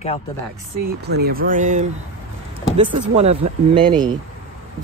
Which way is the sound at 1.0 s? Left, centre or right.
Right.